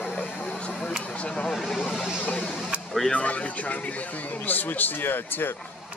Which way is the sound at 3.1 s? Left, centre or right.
Left.